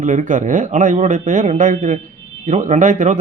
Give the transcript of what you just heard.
இருக்காரு. ஆனால் இவருடைய பெயர் 2020.